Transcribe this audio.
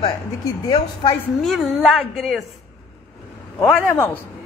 De que Deus faz milagres. Olha, irmãos.